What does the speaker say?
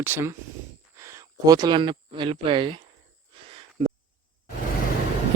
వచ్చాం. కోతులన్నీ వెళ్ళిపోయాయి.